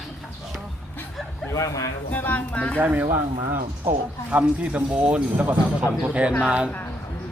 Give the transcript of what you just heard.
ไม่ว่างมาครับผม ไม่ว่างมา ไม่ใช่ไม่ว่างมาก็ทำที่ตำบลแล้วก็ส่งตัวแทนมา ค่ะ